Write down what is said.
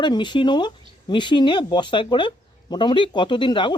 মিশিয়ে নেবো, মিশিয়ে নিয়ে বস্তায় করে মোটামুটি কতদিন রাখবো।